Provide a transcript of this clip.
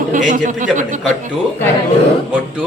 ఏం చెప్పి చెప్పండి. కట్టు, బొట్టు.